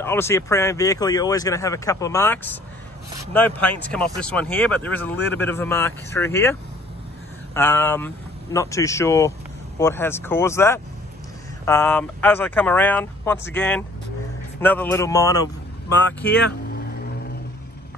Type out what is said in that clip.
Obviously a pre-owned vehicle, you're always going to have a couple of marks. No paint's come off this one here, but there is a little bit of a mark through here. Not too sure what has caused that. As I come around, once again, another little minor mark here.